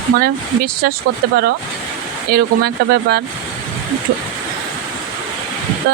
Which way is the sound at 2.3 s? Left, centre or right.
Right.